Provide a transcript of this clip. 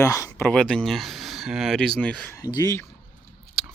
Проведення різних дій.